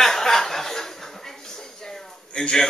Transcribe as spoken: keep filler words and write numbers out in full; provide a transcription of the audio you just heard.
I'm just in general. In general.